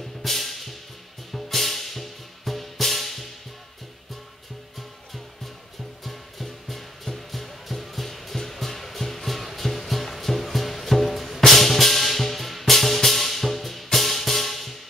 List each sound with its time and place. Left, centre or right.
0.2 s music: centre
6.0 s music: centre